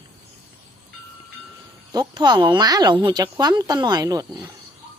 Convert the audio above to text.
ตกท้องออกมาแล้วฮู้จักความตะน้อยโลด